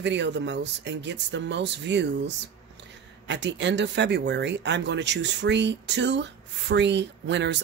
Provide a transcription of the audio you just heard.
Video the most and gets the most views at the end of February, I'm going to choose two free winners.